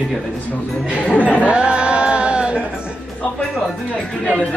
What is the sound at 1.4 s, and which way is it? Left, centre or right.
Music, right.